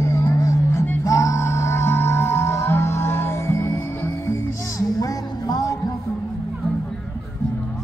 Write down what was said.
Goodbye, sweat my.